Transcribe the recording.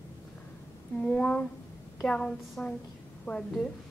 Moins 45 fois 2.